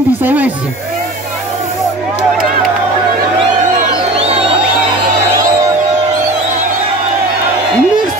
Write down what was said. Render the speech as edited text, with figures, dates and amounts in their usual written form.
Mbisa iwezi. Next.